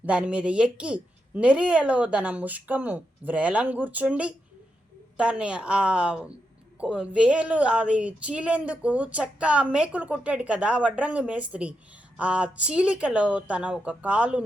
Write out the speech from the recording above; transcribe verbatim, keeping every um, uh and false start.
దాని మీద ఎక్కి నెరియలో దన ముష్కము వ్రేలంగూర్చుండి తన ఆ వేలు అది చీలేందుకు చెక్క మేకులు కొట్టాడు కదా వడ్రంగి మేస్త్రి, ఆ చీలికలో తన ఒక కాలు.